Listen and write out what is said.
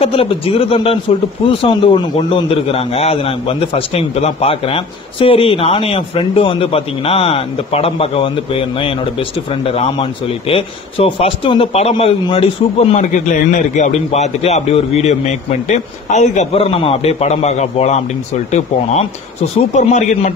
பக்கத்தில் இப்போ ஜிகர்தண்டான்னு சொல்லிட்டு புதுசாக வந்து ஒன்று கொண்டு வந்திருக்கிறாங்க. அது நான் வந்து ஃபர்ஸ்ட் டைம் இப்போ தான் பார்க்குறேன். சரி, நானும் என் ஃப்ரெண்டும் வந்து பார்த்தீங்கன்னா இந்த படம் பார்க்க வந்து போயிருந்தோம். என்னோட பெஸ்ட் ஃப்ரெண்டு ராமான்னு சொல்லிட்டு. ஸோ ஃபர்ஸ்ட் வந்து படம் பார்க்கறதுக்கு முன்னாடி சூப்பர் மார்க்கெட்டில் என்ன இருக்குது அப்படின்னு பார்த்துட்டு அப்படியே ஒரு வீடியோ மேக் பண்ணிட்டு அதுக்கப்புறம் நம்ம அப்படியே படம் பார்க்க போகலாம் அப்படின்னு சொல்லிட்டு போனோம். So super market மட்டும்.